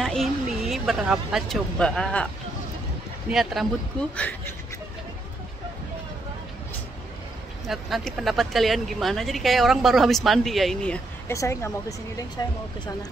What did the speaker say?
Ini berapa coba? Lihat rambutku. Nanti pendapat kalian gimana? Jadi kayak orang baru habis mandi ya ini ya. Saya nggak mau ke sini deh, saya mau ke sana.